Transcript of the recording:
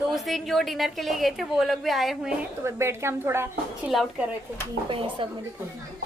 तो उस दिन जो डिनर के लिए गए थे वो लोग भी आए हुए हैं, तो बैठ के हम थोड़ा चिल आउट कर रहे थे यहीं पे। ये सब में दिखा।